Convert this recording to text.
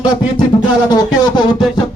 తీర్చిదిద్దాలని ఒకే ఒక ఉద్దేశం.